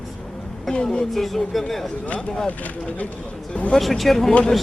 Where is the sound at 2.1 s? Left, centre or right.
Left.